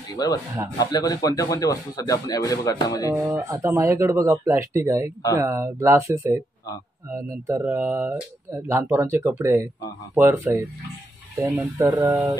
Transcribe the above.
बरोबर. हां. आपल्याकडे कोणत्या कोणत्या वस्तू सध्या आपण अवेलेबल करता म्हणजे? आता माझ्याकडे बघा प्लास्टिक आहे, ग्लासेस आहेत, नंतर लहान पोरांचे कपडे आहेत, पर्स आहेत, त्यानंतर.